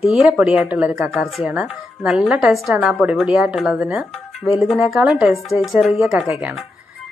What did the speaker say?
തീരെ പൊടിയായിട്ടുള്ളൊരു കക്കാർച്ചിയാണ്. നല്ല ടേസ്റ്റാണ് ആ പൊടി പൊടിയായിട്ടുള്ളതിന്. വലുതിനേക്കാളും ടേസ്റ്റ് ചെറിയ കക്കയ്ക്കാണ്.